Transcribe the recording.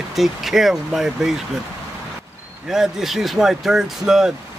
Take care of my basement. Yeah, this is my third flood.